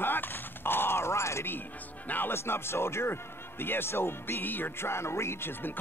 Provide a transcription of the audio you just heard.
Hut? All right, it is. Now listen up, soldier. The SOB you're trying to reach has been